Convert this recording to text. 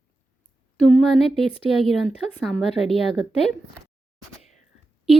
ತುಂಬಾ ಟೇಸ್ಟಿಯಾಗಿರುವಂಥ ಸಾಂಬಾರು ರೆಡಿ ಆಗುತ್ತೆ. ಈ